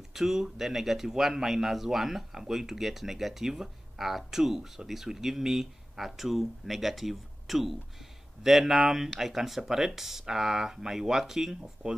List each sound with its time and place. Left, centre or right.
0.1 s speech: centre